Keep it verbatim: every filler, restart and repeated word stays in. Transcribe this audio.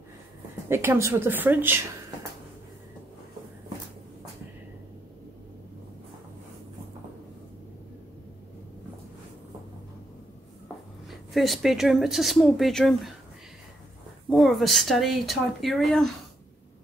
It comes with a fridge. First bedroom, it's a small bedroom, more of a study type area.